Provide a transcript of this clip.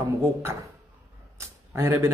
Mɔgɔw kalan, an yɛrɛ bɛ.